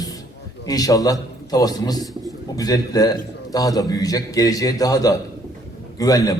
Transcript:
İnşallah Tavas'ımız bu güzellikle daha da büyüyecek, geleceğe daha da güvenle.